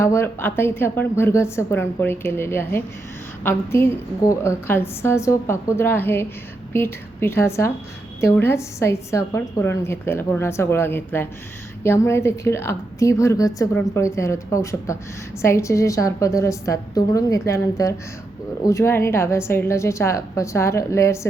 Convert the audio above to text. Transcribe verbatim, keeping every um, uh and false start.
यावर आता इथे आपण भरगच्च पुरणपोळी केलेली आहे. अगदी गो खालचा जो पापुद्रा आहे पीठ पिठाचा तेवढ्याच साईजचा आपण पुरण घेतलेला, पुरणाचा गोळा घेतला आहे. यामुळे देखील अगदी भरगच्च पुरणपोळी तयार होते. पाहू शकता साईडचे जे चार पदर असतात दुमडून घेतल्यानंतर उजव्या आणि डाव्या साईडला जे चार चार लेयर्स.